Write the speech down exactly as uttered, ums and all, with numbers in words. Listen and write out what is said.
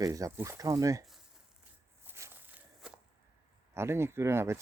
Jest zapuszczony, ale niektóre nawet.